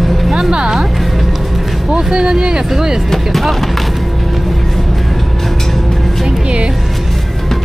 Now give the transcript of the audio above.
何番？香水の匂いがすごいですね、今日。あ、 Thank you.